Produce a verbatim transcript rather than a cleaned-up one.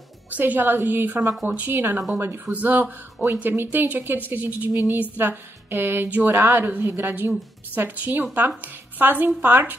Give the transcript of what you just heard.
Seja ela de forma contínua, na bomba de infusão ou intermitente, aqueles que a gente administra é, de horário, regradinho, certinho, tá? Fazem parte.